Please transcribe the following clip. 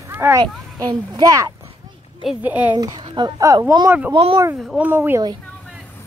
All right, and that is the end. Oh, one more wheelie.